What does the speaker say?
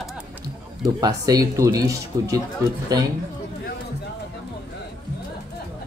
Do passeio turístico do trem.